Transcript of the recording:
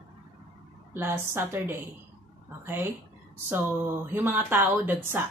Last Saturday. Okay? So, yung mga tao dagsa.